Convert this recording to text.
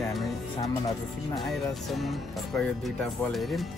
हामी सामानहरू किन्न आइरहेछौँ। भर्खर यो दुईवटा बल हेऱ्यौँ।